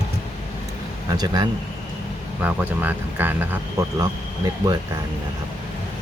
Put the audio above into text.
หลังจากนั้นเราก็จะมาทำการนะครับปลดล็อก network กันนะครับ